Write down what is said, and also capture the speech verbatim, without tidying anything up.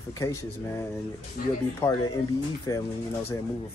Notifications, man, and you'll be part of the N B E family, you know what I'm saying, moving